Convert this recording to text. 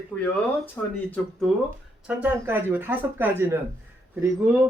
있고요. 천 이쪽도 천장까지 5가지는 그리고.